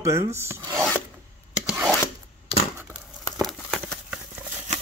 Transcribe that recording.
Opens.